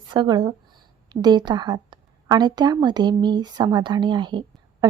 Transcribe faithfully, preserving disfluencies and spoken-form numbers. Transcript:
सगळं देत आहात आणि त्यामध्ये मी समाधानी आहे.